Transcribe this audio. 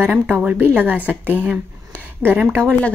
गर्म टॉवल भी लगा सकते हैं। गर्म टॉवल लगा।